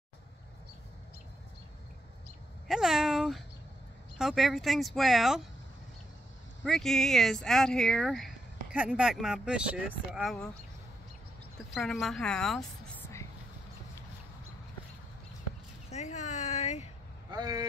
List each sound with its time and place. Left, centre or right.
2.7 s a sound: centre
4.2 s speech: centre
6.6 s speech: centre
11.7 s speech: centre
15.9 s a sound: left
17.3 s speech: centre